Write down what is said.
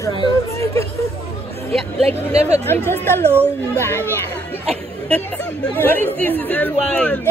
Oh my God. Yeah, like you never drink. I'm just alone, man. What is this? Is it wine?